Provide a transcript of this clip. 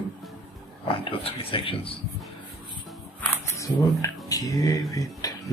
1, 2, 3 sections. So give it.